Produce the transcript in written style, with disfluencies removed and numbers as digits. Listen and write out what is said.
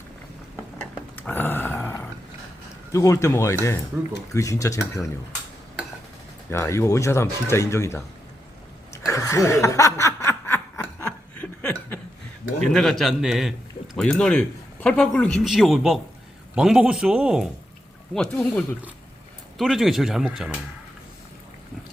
아, 뜨거울 때 먹어야 돼. 그러니까. 그게 진짜 챔피언이요. 야, 이거 원샷하면 진짜 인정이다. 옛날 같지 않네. 어, 옛날에 팔팔 끓는 김치찌개 막 먹었어. 뭔가 뜨거운 걸 또 또래 중에 제일 잘 먹잖아.